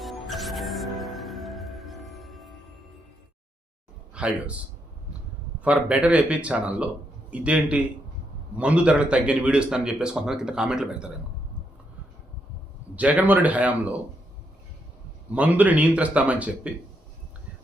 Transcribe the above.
Hi viewers, for better AP ఛానల్లో ఇదేంటి మందు ధరలు తగ్గిన వీడియోస్ అని చెప్పేసి కొంతమంది కింద కామెంట్లు పెడతారేమో. జగన్మోహన్ రెడ్డి హయాంలో మందుని నియంత్రిస్తామని చెప్పి